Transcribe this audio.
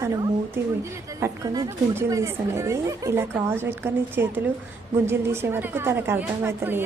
తన మూతి పట్టుకొని గుంజీలు తీస్తున్నది. ఇలా క్రాస్ పెట్టుకొని చేతులు గుంజీలు తీసే వరకు తనకు అర్థమవుతలేదు.